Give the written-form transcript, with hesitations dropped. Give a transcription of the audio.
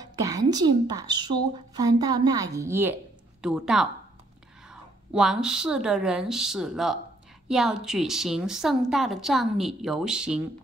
赶紧把书翻到那一页，读到：王室的人死了，要举行盛大的葬礼游行。